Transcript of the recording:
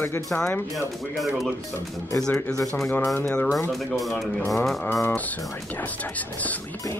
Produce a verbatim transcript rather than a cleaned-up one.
A good time? Yeah, but we gotta go look at something. Is there is there something going on in the other room? Something going on in the other room. Uh-oh. So I guess Tyson is sleeping.